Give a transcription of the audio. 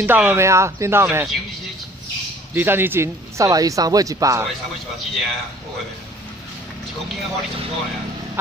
听到了没啊？听到没？20年前，沙白鱼3尾100。 3尾100几钱啊？1公斤花20块尔。